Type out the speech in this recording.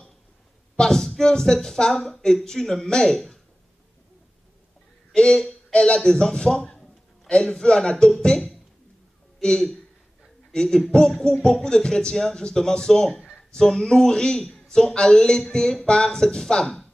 Parce que cette femme est une mère. Et elle a des enfants, elle veut en adopter. Et beaucoup, beaucoup de chrétiens, justement, sont nourris, sont allaités par cette femme.